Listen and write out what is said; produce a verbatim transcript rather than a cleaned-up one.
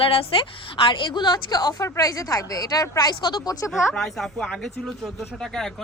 আছে। আর এগুলো আজকে অফার প্রাইসে থাকবে। এটার প্রাইস কত পড়ছে ভাইয়া? প্রাইস আপু আগে ছিল চোদ্দশো টাকা, এখন।